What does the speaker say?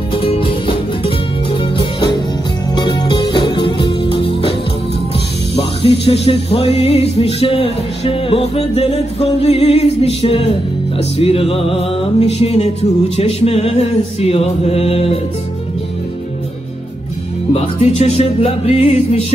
وقتی چشت پاییز می‌شه، باغ دلت گلریز می‌شه، تصویر غم می‌شینه تو چشم سیاهت. وقتی چشت لبریز می‌شه.